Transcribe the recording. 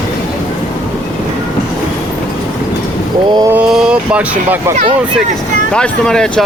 Oo, bak şimdi bak bak 18. Kaç numaraya çarp?